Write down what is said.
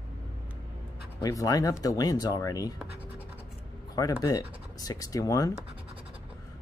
We've lined up the wins already. Quite a bit. 61.